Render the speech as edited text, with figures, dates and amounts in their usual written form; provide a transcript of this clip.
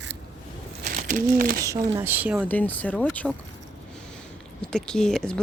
І що в нас ще один сирочок? Такі з.